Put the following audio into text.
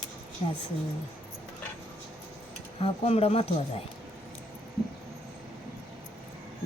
असं हा कोंबडा महत्त्वाचा आहे.